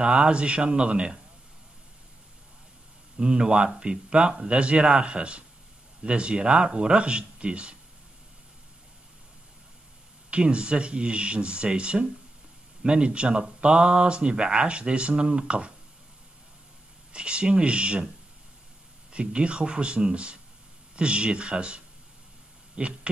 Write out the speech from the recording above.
Ktar zi ca nneḍni. Nnwar Pipa d azirar xas, d azirar ura x jeddi-s. Kkin zzat yijjen zzaysen, mani ǧǧan aṭṭas n ibeɛɛac daysen nnqeḍ. Teksi ijjen, tegg-it x ufus-nnes, tejji-t xas.